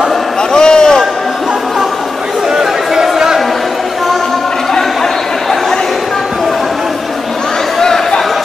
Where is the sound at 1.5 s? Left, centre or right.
Centre.